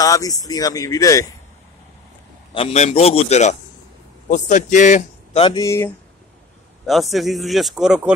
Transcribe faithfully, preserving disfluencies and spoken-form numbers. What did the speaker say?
Závislí na mých videech. Na mém blogu teda. V podstatě tady dá se říct, že skoro konec.